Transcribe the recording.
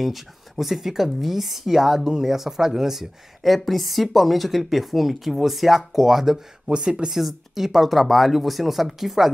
Você fica viciado nessa fragrância. É principalmente aquele perfume que você acorda, você precisa ir para o trabalho, você não sabe que fragrância.